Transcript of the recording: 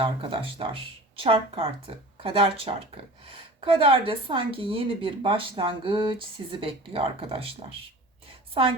Arkadaşlar. Çark kartı, kader çarkı. Kaderde sanki yeni bir başlangıç sizi bekliyor arkadaşlar. Sanki